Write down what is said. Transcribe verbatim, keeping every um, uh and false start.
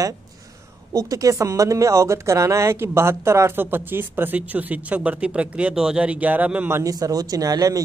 उक्त के संबंध में अवगत कराना है कि बहत्तर आठ सौ पच्चीस प्रशिक्षु शिक्षक भर्ती प्रक्रिया दो हज़ार ग्यारह में माननीय सर्वोच्च न्यायालय में।